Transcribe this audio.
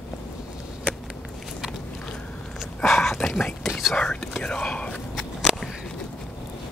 Ah, they make these hard to get off.